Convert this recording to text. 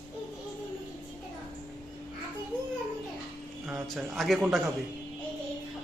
আচ্ছা, আগে কোনটা খাবে?